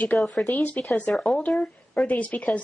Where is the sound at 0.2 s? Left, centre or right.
Centre.